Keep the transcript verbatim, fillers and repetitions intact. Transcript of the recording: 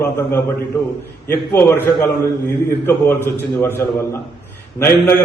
ప్రాంతం కాబట్టి ఇటు ఎక్కువ వర్షాకాలంలో ఇరుక్కపోవాల్సి వచ్చింది వర్షాల వలన. నయీంనగర్.